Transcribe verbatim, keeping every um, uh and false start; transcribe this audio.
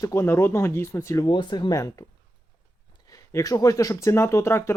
Такого народного дійсно цільового сегменту. Якщо хочете, щоб ціна того трактора